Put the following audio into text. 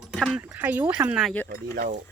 ทำใครยุทำนาเยอะ พอดีเรา